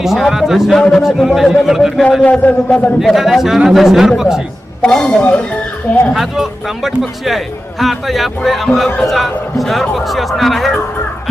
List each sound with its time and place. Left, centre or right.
0.0 s a man's voice: centre
2.2 s a man's voice: centre
3.0 s a man's voice: centre
4.8 s a man's voice: centre
6.1 s a man's voice: centre